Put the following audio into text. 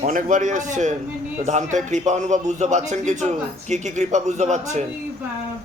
অনেকবারই এসছেন তো ধাম থেকে কৃপা অনুভব বুঝতে পারছেন কিছু? কি কি কৃপা বুঝতে পারছেন?